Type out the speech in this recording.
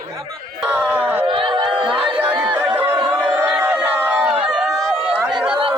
నాయనా, గిట్టయితే.